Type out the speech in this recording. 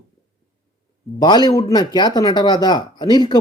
ಬಾಲಿವುಡ್ನ ಖ್ಯಾತ ನಟರಾದ ಅನಿಲ್.